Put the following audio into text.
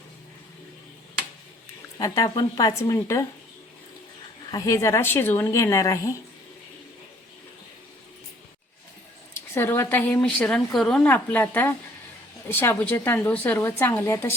आता आपण 5 मिनटं हे जरा शिजवून घेणार आहे. सर्व आता हे मिश्रण करून आपलं आता शाबूचे तांदूळ सर्व चांगले आता.